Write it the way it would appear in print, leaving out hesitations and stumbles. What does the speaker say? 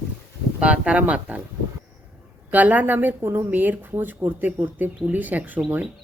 বা তারা মাতাল। কালা নামের কোনো মেয়ের খোঁজ করতে করতে পুলিশ একসময়।